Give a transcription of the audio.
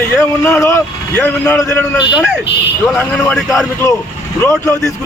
ఏమున్నాడో ఏమిన్నాడో తెలియడం లేదు. కానీ ఇవాళ అంగన్వాడీ కార్మికులు రోడ్లో తీసుకుని.